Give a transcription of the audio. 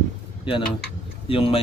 Yan oh, yung may